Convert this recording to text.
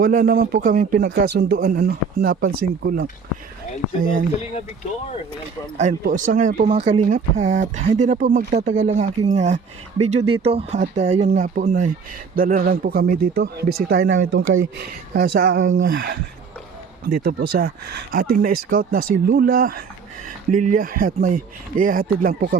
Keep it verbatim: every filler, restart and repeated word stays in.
Wala naman po kaming pinagkasunduan, ano, napansin ko lang. And shout out Ayan. Kalinga Victor. Ayan from Ayan po, sa ngayon po mga kalingap, at hindi na po magtatagal ang aking ah, video dito at ah, yun nga po na dala lang po kami dito. Bisitahin namin itong kay ah, sa ang ah, dito po sa ating na-scout na si Lula Lilia at may ihahatid lang po kami.